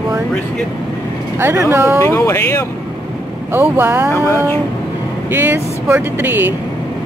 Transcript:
One. Brisket? I don't know. Big old ham. Oh, wow. How much? It's 43.